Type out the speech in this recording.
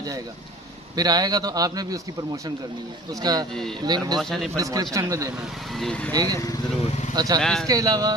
जाएगा, फिर आएगा तो आपने भी उसकी प्रमोशन करनी है, उसका लिंक डिस्क्रिप्शन में देना है। जी। ठीक है, ज़रूर। अच्छा, इसके अलावा।